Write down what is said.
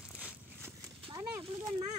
மாமே புழுகு வேணுமா?